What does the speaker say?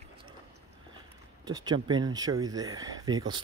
Just jump in and show you the vehicle.